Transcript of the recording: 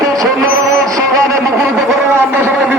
সুন্দর স্লোগানে মুখরিত করে আমরা সবাই।